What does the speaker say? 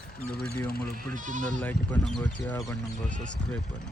இந்த வீடியோ உங்களுக்கு பிடிச்சிருந்தால் லைக் பண்ணுங்க, ஷேர் பண்ணுங்க, சப்ஸ்கிரைப் பண்ணுங்க.